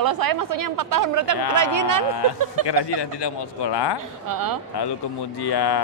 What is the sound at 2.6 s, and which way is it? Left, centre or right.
Speech, left.